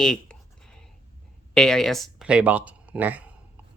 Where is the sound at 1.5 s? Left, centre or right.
Centre.